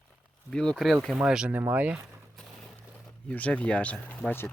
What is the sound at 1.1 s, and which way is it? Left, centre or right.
Speech, centre.